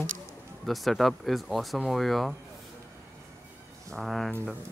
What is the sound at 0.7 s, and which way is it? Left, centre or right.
A man's voice, centre.